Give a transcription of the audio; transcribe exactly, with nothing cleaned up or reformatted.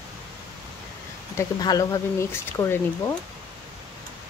এটাকে ভালোভাবে মিক্সড করে নিব।